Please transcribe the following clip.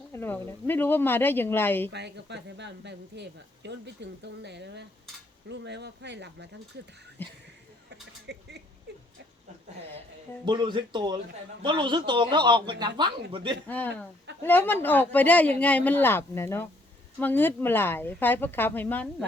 บอกนะไม่รู้ว่ามาได้อย่างไร ไปกับป้าไทยบ้านไปกรุงเทพอ่ะจนไปถึงตรงไหนแล้วนะ รู้ไหมว่าค่อยหลับมาทั้งคืน บ่รู้สึกตัวบ่รู้สึกตัวก็ออกไปจากวังบ่ดิ แล้วมันออกไปได้ยังไงมันหลับนะเนาะมางึดมาหลายไฟประคับให้มัน